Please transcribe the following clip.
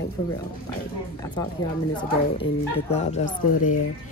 For real, like, I talked to y'all minutes ago and the globs are still there.